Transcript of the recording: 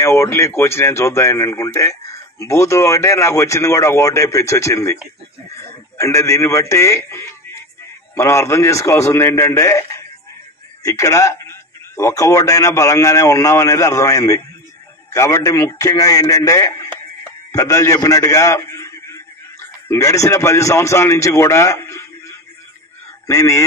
ఓట్లు ఎక్కువ వచ్చినాయని చూద్దామని అనుకుంటే బూత్ ఒకటే, నాకు వచ్చింది కూడా ఒక ఓటే పెంచి వచ్చింది. అంటే దీన్ని బట్టి మనం అర్థం చేసుకోవాల్సింది ఏంటంటే ఇక్కడ ఒక్క ఓటైనా బలంగానే ఉన్నాం అనేది అర్థమైంది. కాబట్టి ముఖ్యంగా ఏంటంటే పెద్దలు చెప్పినట్టుగా గడిచిన 10 సంవత్సరాల నుంచి కూడా నేను